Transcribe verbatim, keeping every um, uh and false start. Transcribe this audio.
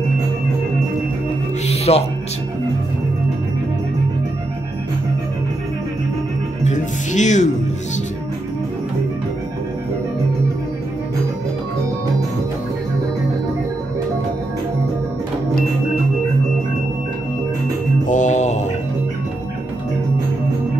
Shocked. Confused. Awe.